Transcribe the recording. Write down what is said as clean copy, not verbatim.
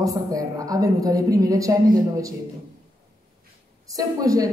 Vostra terra, avvenuta nei primi decenni del Novecento. Ce projet.